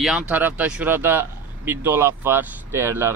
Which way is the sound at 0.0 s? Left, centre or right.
Centre.